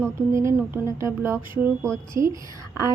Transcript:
নতুন দিনে নতুন একটা ব্লগ শুরু করছি। আর